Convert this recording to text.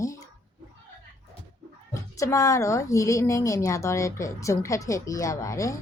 ကျမကတော့ရေလေးအနည်းငယ်များသွားတဲ့အတွက်ဂျုံထပ်ထည့်ပေးရပါတယ်။